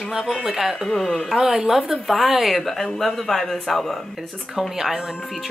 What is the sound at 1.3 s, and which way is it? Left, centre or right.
A woman's voice, centre.